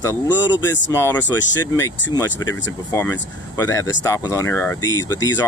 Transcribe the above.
A little bit smaller, so it shouldn't make too much of a difference in performance whether I have the stock ones on here or these, but these are